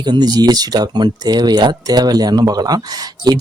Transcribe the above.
வந்து GST document தேவையா தேவையில்லையான்னு பார்க்கலாம்.